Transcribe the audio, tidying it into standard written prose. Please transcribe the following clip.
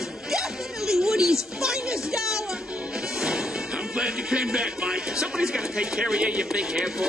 Definitely Woody's finest hour. I'm glad you came back, Mike. Somebody's got to take care of you, you big hairball.